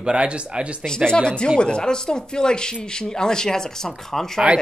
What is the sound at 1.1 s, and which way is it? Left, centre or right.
Speech, left.